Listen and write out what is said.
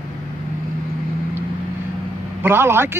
But I like it.